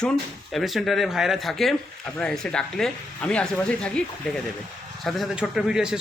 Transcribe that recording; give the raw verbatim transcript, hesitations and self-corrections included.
শুন, এভারেস্ট সেন্টারে ভাইরা থাকে, আপনারা এসে ডাকলে আমি আশেপাশেই থাকি, ডেকে দেবে। সাথে সাথে ছোট্ট ভিডিও শেষ।